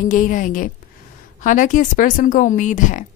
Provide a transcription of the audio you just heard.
ही रहेंगे। हालांकि इस पर्सन को उम्मीद है।